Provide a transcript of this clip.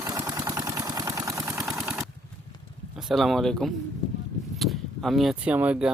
আসসালামু আলাইকুম। আমি আছি আমার গ্রাম।